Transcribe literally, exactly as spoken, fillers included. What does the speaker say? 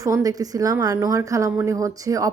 Phone দেখতেছিলাম আর নোহার খালামণি হচ্ছে।